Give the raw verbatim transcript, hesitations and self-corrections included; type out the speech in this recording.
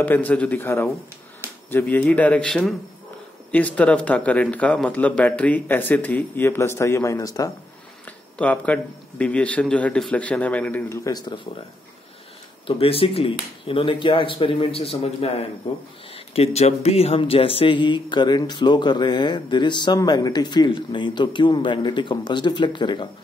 Pen से जो दिखा रहा हूं, जब यही डायरेक्शन इस तरफ था करंट का, मतलब बैटरी ऐसे थी, ये प्लस था, ये माइनस था, तो आपका डिविएशन जो है, डिफ्लेक्शन है मैग्नेटिक नीडल का, इस तरफ हो रहा है। तो बेसिकली इन्होंने क्या एक्सपेरिमेंट से समझ में आया इनको कि जब भी हम जैसे ही करंट फ्लो कर रहे हैं there is some magnetic field, नहीं तो क्यों magnetic compass deflect करेगा।